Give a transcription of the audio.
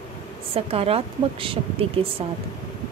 सकारात्मक शक्ति के साथ।